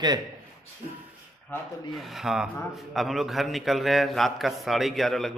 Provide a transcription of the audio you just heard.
के खा तो लिए। हाँ, अब हम लोग घर निकल रहे हैं, रात का 11:30 लगभग।